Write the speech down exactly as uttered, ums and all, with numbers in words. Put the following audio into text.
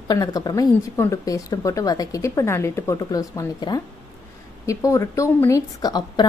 பண்ணதுக்கப்புறமா இஞ்சி பூண்டு பேஸ்ட்டும் போட்டு வதக்கிட்டு இப்போ நான் லிட்டு போட்டு க்ளோஸ் பண்ணிக்கிறேன். இப்போ ஒரு டூ மினிட்ஸ்க்கு அப்புறம்.